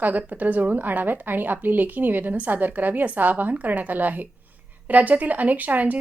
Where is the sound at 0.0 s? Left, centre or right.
Right.